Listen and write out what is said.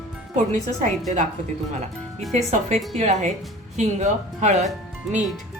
फोडणीचं साहित्य दाखवते तुम्हाला. इथे सफेद तीळ आहेत, हिंग, हळद, मीठ.